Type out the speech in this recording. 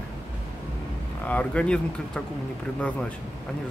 А организм к такому не предназначен. Они же